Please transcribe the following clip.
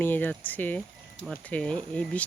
নিয়ে যাচ্ছে মাঠে। এই।